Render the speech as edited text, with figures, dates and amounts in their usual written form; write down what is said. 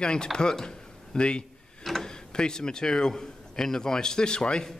Going to put the piece of material in the vise this way.